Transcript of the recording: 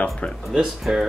Print. This pair